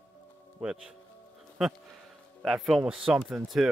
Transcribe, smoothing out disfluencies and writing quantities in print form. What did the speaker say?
Which, that film was something too.